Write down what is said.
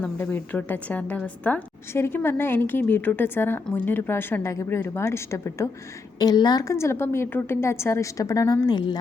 നമ്മുടെ ബീട്രൂട്ട് അച്ചാറിന്റെ അവസ്ഥ. ശരിക്കും പറഞ്ഞാൽ എനിക്ക് ഈ ബീട്രൂട്ട് അച്ചാർ മുന്നൊരു പ്രാവശ്യം ഉണ്ടാക്കിയപ്പോഴും ഒരുപാട് ഇഷ്ടപ്പെട്ടു. എല്ലാവർക്കും ചിലപ്പം ബീട്രൂട്ടിന്റെ അച്ചാർ ഇഷ്ടപ്പെടണം എന്നില്ല.